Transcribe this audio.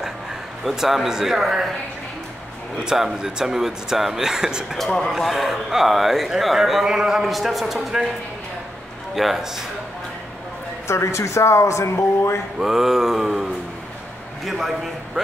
What time is it? What time is it? Tell me what the time is. 12 o'clock. All right. Everybody want to know how many steps I took today? Yes. 32,000, boy. Whoa. Get like me.